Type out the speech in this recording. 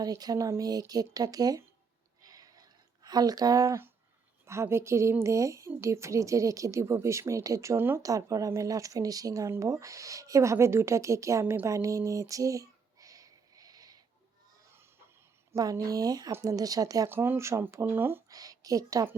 আর এখানে আমি এই কেকটাকে হালকা ভাবে ক্রিম দিয়ে ডিপ ফ্রিজে রেখে দিব 20 মিনিটের জন্য। তারপর আমি লাস্ট ফিনিশিং আনবো। এভাবে দুটা কেকে আমি বানিয়ে নিয়েছি। বানিয়ে আপনাদের সাথে এখন সম্পূর্ণ কেকটা।